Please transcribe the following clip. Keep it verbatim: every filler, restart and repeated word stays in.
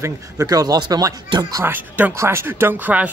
The girls lost, but I'm like, don't crash, don't crash, don't crash.